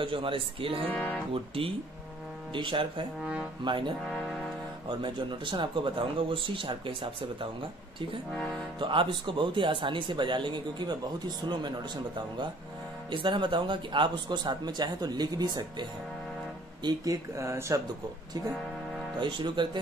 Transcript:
जो हमारा स्केल है वो D sharp है माइनर, और मैं जो नोटेशन आपको बताऊंगा वो सी शार्प के हिसाब से बताऊंगा, ठीक है। तो आप इसको बहुत ही आसानी से बजा लेंगे क्योंकि मैं बहुत ही स्लो में नोटेशन बताऊंगा। इस तरह बताऊंगा कि आप उसको साथ में चाहें तो लिख भी सकते हैं एक एक शब्द को, ठीक है। तो आइए शुरू करते हैं।